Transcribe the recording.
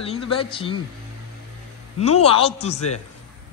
Do Betinho. No alto, Zé.